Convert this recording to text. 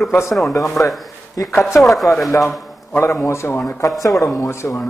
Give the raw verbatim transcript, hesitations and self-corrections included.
പ്രശ്നമുണ്ട്, നമ്മുടെ ഈ കച്ചവടക്കാരെല്ലാം വളരെ മോശമാണ്, കച്ചവടം മോശമാണ്.